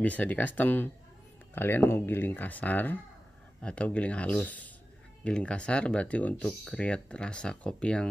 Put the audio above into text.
Bisa di custom, kalian mau giling kasar atau giling halus. Giling kasar berarti untuk create rasa kopi yang